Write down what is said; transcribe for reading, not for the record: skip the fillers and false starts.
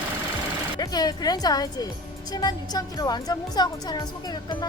이렇게 그랜저 IG 76,000km 완전 무사고 차량 소개가 끝났.